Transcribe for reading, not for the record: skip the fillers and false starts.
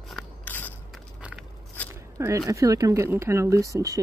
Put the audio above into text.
Alright, I feel like I'm getting kind of loose and shaky.